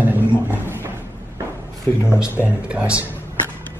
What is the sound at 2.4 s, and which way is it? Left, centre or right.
Speech, centre.